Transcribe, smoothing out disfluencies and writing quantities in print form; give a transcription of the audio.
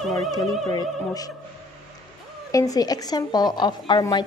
More deliberate motion. In the example of our.